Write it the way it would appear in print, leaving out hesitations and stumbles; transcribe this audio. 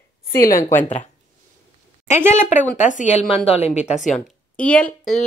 Sí lo encuentra. Ella le pregunta si él mandó la invitación y él